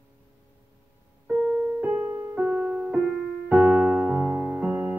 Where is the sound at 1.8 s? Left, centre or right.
Centre.